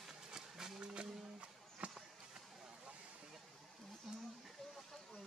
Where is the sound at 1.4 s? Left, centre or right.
Right.